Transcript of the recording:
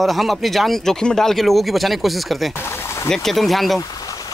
और हम अपनी जान जोखिम में डाल के लोगों की बचाने की कोशिश करते हैं। देख के तुम ध्यान दो।